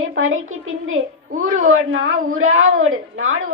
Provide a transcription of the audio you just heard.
படைக்கு பிந்து. ஊரு ஓடுனா ஊரா ஓடு, நாடு.